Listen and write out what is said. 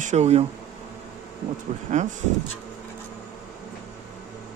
Show you what we have.